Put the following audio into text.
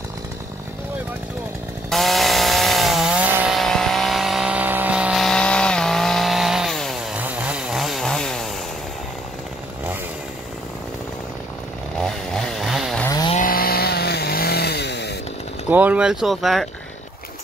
Going well so far.